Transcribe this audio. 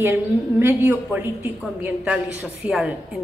Y el medio político, ambiental y social en